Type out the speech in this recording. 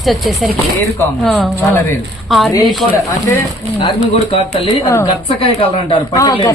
వచ్చేసరికి rare combination, చాలా rare. కూడా అంటే ఆర్మీ కూడా కాదు తల్లి, అది గచ్చకాయ కలర్ అంటారు.